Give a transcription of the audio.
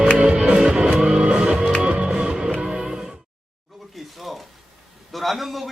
물어볼 게 있어. 너 라면 먹을.